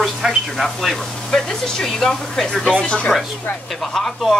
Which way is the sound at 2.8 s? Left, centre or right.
Left.